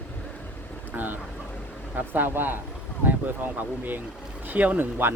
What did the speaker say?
รับทราบว่าในอำเภอทองผาภูมิเองเที่ยว1วัน